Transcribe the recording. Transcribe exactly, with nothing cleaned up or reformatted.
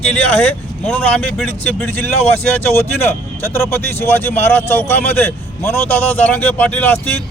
केली आहे. म्हणून आम्ही बीडचे बीड जिल्हा वासियाच्या वतीनं छत्रपती शिवाजी महाराज चौकामध्ये मनोजदादा जरांगे पाटील असतील.